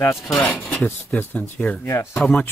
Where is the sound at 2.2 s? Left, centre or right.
Centre.